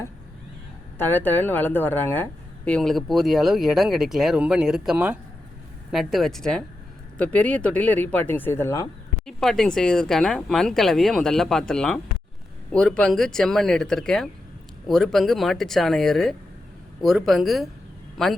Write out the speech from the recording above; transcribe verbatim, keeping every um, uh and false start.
தழ தழன்னு வளர்ந்து வர்றாங்க. இப்போ இவங்களுக்கு போதிய அளவு இடம் கிடைக்கல, ரொம்ப நெருக்கமாக நட்டு வச்சுட்டேன். இப்போ பெரிய தொட்டியில் ரீபாட்டிங் செய்திடலாம். ரீபாட்டிங் செய்வதற்கான மண் கலவையை முதல்ல பார்த்துடலாம். ஒரு பங்கு செம்மண் எடுத்திருக்கேன், ஒரு பங்கு மாட்டுச்சாண எரு, ஒரு பங்கு மண்.